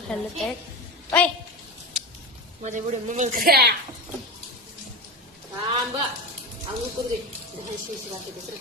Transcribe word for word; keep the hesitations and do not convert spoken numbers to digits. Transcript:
हलत आहेत. ओय. माझ्या व्हिडिओ मंगळ थांब, आंघोळ करू दे.